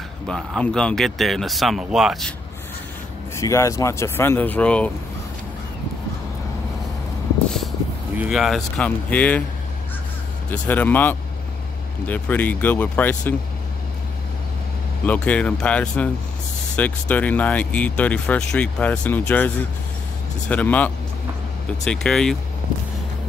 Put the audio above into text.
But I'm gonna get there in the summer. Watch. If you guys want your fenders rolled, you guys come here. Just hit them up. They're pretty good with pricing. Located in Paterson, 639 E 31st Street, Paterson, New Jersey. Just hit them up. They'll take care of you.